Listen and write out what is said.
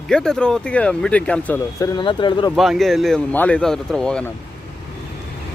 Gate ಹತ್ರ ಹೊತ್ತಿಗೆ meeting cancel. ಸರಿ, ನನ್ನ ಹತ್ರ ಹೇಳಿದ್ರು, ಬಾ ಹಂಗೆ ಇಲ್ಲಿ ಒಂದು ಮಾಲ್ ಇದೆ, ಅದ್ರ ಹತ್ರ ಹೋಗೋಣ ಅಂತ.